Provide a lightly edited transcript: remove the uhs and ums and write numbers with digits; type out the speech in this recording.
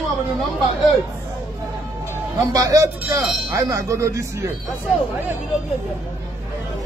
Bụ number 8. Number 8 car anyị na-agodo this year.